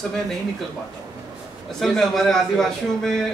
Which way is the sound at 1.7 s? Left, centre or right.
Centre.